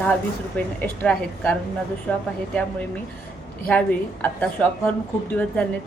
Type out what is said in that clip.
10-20 रुपये एक्स्ट्रा आहेत, कारण माझं शॉप आहे, त्यामुळे मी ह्यावेळी आत्ता शॉप घालून खूप दिवस झाले.